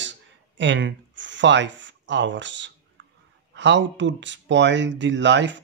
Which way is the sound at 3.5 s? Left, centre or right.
Right.